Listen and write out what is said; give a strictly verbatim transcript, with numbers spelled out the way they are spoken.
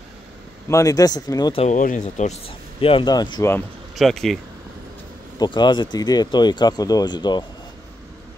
Ma ni deset minuta vožnje iz Otočca. Jedan dan ću vam čak i pokazati gdje je to i kako doći do.